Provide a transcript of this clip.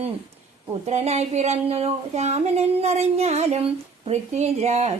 പുത്രനായി പിറന്നു രാമനെന്നറിഞ്ഞാലും പൃഥ്വീന്ദ്ര.